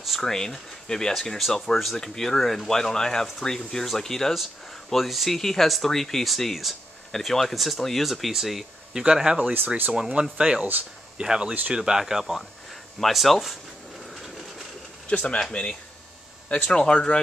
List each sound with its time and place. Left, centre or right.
0.0 s a sound: centre
0.8 s speech: centre
10.6 s speech: right
11.1 s speech: centre
15.0 s speech: left
16.7 s speech: centre